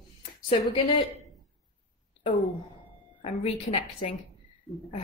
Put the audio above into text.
So we're gonna, oh, I'm reconnecting. I